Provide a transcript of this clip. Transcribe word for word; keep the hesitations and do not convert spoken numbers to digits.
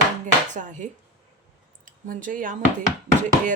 लावून घ्यायचं आहे, म्हणजे यामध्ये जे एअर.